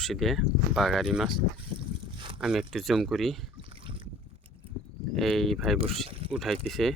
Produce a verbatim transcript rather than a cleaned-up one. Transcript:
দিয়ে বাগারি মাছ। আমি একটু জুম করি। এই ভাই বসে উঠাইতেছে।